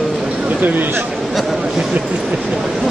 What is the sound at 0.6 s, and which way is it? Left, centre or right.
Speech, right.